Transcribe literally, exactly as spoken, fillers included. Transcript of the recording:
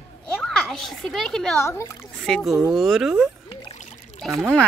Eu acho. Segura aqui meu óculos. Seguro. Vamos lá.